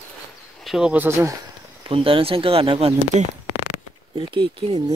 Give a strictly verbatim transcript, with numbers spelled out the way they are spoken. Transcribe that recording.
표고버섯은 본다는 생각 안 하고 왔는데 이렇게 있긴 있네요.